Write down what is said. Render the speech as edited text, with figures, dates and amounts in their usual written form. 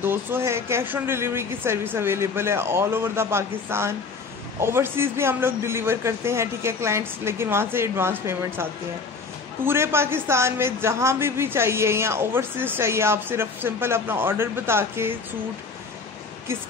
200 है। Cash on delivery की service available है all over the Pakistan. Overseas भी हम लोग डिलीवर करते हैं, ठीक है, क्लाइंट्स, लेकिन वहाँ से एडवांस पेमेंट्स आती हैं। पूरे पाकिस्तान में जहाँ भी चाहिए या ओवरसीज़ चाहिए, आप सिर्फ सिंपल अपना ऑर्डर बता के सूट किस।